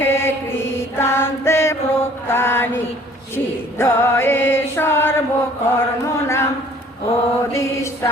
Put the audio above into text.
কৃতান্তে প্রোক্তানি সিদ্ধয়ে সর্বকর্মণাম।